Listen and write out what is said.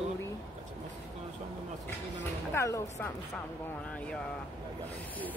Booty. I got a little something, something going on, y'all.